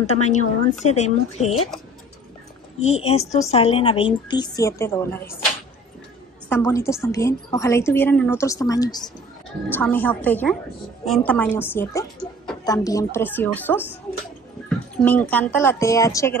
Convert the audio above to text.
Un tamaño 11 de mujer. Y estos salen a $27. Están bonitos también. Ojalá y tuvieran en otros tamaños. Tommy Hilfiger en tamaño 7. También preciosos. Me encanta la TH.